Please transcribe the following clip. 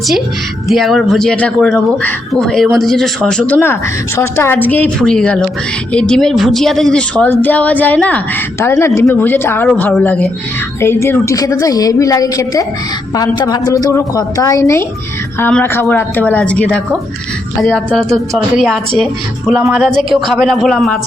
দিয়ে একবার ভুজিয়াটা করে নেবো। ও এর মধ্যে যেটা সস হতো না, সসটা আজকেই ফুরিয়ে গেল। এই ডিমের ভুজিয়াতে যদি সস দেওয়া যায় না, তাহলে না ডিমের ভুজিয়াটা আরও ভালো লাগে। আর এই দিয়ে রুটি খেতে তো হেভি লাগে খেতে, পান্তা ভাত হলে তো কোনো কথাই নেই। আর আমরা খাবো রাত্রেবেলা আজকে। দেখো আজ রাত্রেবেলা তো তরকারি আছে, ভোলা মাছ আছে, কেউ খাবে না ভোলা মাছ।